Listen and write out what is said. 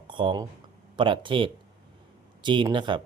ของประเทศ จีนนะครับ